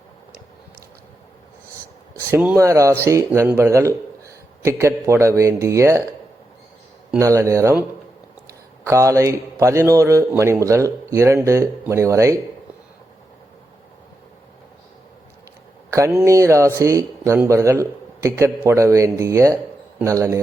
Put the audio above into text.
சிம்ம ராசி நண்பர்கள் டிக்கெட் போட வேண்டிய நல்ல நேரம் காலை 11 மணி முதல் 2 மணி வரை. கன்னி ராசி நண்பர்கள் டிக்கெட் போட வேண்டிய நல்ல நேரம்.